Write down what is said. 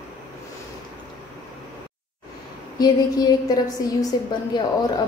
ये देखिए एक तरफ से यू शेप बन गया और अब।